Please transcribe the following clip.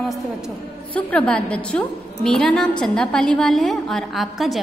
नमस्ते बच्चों। सुप्रभात बच्चों, मेरा नाम चंदा पालीवाल है और आपका जय।